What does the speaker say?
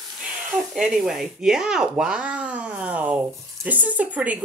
Anyway, yeah, wow. This is a pretty